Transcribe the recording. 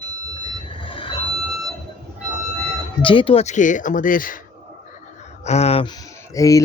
যেহেতু আজকে আমাদের এই।